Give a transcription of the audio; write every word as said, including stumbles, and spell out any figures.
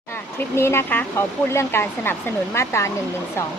คลิปนี้นะคะ ขอพูดเรื่องการสนับสนุนมาตรา หนึ่งหนึ่งสอง